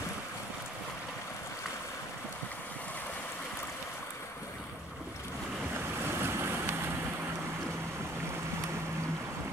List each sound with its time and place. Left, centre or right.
6.0 s waves: right